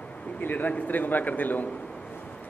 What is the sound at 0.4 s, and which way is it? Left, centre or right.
A man's voice, left.